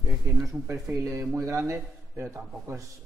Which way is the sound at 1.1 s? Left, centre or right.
Right.